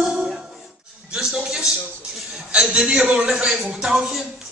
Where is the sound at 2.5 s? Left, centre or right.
Right.